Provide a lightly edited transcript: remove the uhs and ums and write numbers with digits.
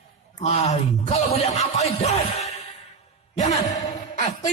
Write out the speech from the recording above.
Ay, kalau bilang apa itu? Jangan.